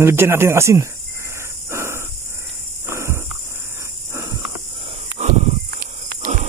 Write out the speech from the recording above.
Lagyan natin ng asin.